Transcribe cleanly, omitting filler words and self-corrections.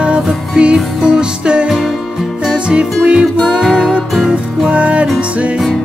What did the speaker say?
The people stare as if we were both quite insane.